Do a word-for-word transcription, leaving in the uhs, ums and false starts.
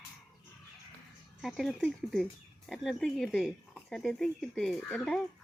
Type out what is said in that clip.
சட்டையில் தூக்கிக்கிட்டு, சட்டையில் தூக்கிக்கிட்டு, சட்டையை தூக்கிக்கிட்டு என்ன?